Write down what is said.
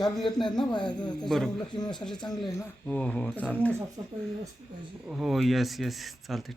घालून येत नाहीत ना बाहेर, त्याच्यामुळे लक्ष्मीसाठी चांगले आहे ना. हो, चालतं. त्याच्यामुळे साफसफाई व्यवस्थित पाहिजे. हो, येस, चालते.